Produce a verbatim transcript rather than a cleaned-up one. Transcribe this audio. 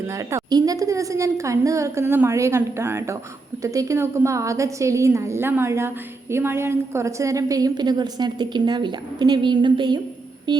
കേട്ടോ. ഇന്നത്തെ ദിവസം ഞാൻ കണ്ണ് തുറക്കുന്നത് മഴയെ കണ്ടിട്ടാണ് കേട്ടോ. മുറ്റത്തേക്ക് നോക്കുമ്പോൾ ആകെ ചെളി, നല്ല മഴ. ഈ മഴയാണെങ്കിൽ കുറച്ച് നേരം പെയ്യും, പിന്നെ കുറച്ച് നേരത്തേക്ക് ഉണ്ടാവില്ല, പിന്നെ വീണ്ടും പെയ്യും.